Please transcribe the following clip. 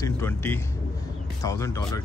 $20,000।